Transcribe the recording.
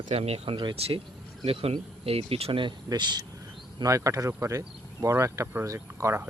আমি এখন রয়েছি। দেখুন, এই পিছনে বেশ 9 কাঠার উপরে বড় একটা প্রজেক্ট করা।